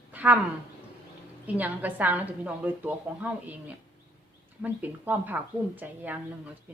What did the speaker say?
ทำอีหยังก็ซ่างเนาะจ้ะพี่น้อง โดยตัวของเฮาเองเนี่ย มันเป็นความภาคภูมิใจอย่างหนึ่งเนาะจ้ะพี่